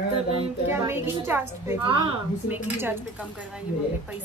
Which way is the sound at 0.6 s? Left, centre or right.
Centre.